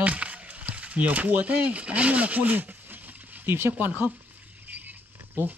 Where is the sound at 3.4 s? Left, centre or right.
Right.